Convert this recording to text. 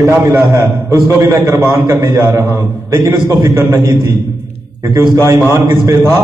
बेटा मिला है, उसको भी मैं कुर्बान करने जा रहा हूं। लेकिन उसको फिक्र नहीं थी, क्योंकि उसका ईमान किस पे था?